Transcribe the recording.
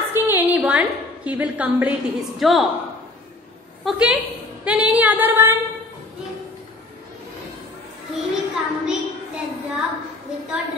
Asking anyone, he will complete his job. Okay? Then any other one? He will complete the job without.